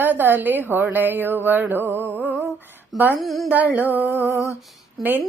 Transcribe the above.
ಹೊಳೆಯುವಳು ಬಂದಳು.